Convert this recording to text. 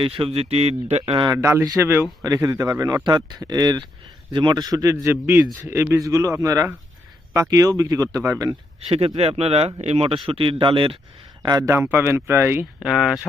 এই সবজিটি ডাল হিসেবেও রেখে দিতে পারবেন, অর্থাৎ এর যে মটরশুঁটির যে বীজ, এই বীজগুলো আপনারা পাকিয়েও বিক্রি করতে পারবেন। সেক্ষেত্রে আপনারা এই মটরশুঁটির ডালের দাম পাবেন প্রায়।